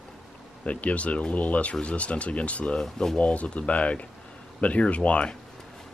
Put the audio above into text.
That gives it a little less resistance against the walls of the bag. But here's why.